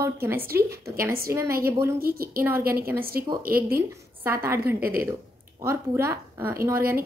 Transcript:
Chemistry, तो chemistry में मैं ये बोलूँगी कि इनऑर्गेनिक केमिस्ट्री को एक दिन 7-8 घंटे दे दो और पूरा इनऑर्गेनिक।